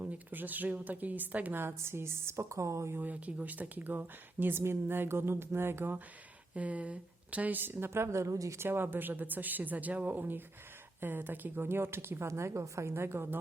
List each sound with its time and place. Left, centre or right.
0.0 s a woman's voice: right
3.0 s speech: right
6.5 s speech: centre; by 8.5 s right
8.5 s a woman's voice: right